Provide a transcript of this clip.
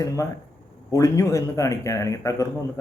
Cinema പൊളിഞ്ഞു എന്ന് കാണിക്കാൻ അല്ലെങ്കിൽ തകർന്നു എന്ന്.